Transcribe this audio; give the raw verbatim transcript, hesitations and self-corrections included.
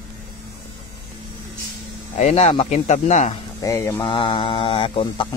Ayun na, makintab na. Okay, yung mga contact.